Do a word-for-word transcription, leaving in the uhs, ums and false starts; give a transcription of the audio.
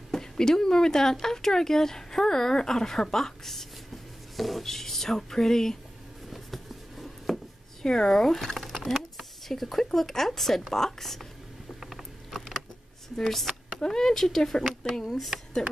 Be doing more with that after I get her out of her box. She's so pretty. So let's take a quick look at said box. So there's a bunch of different things that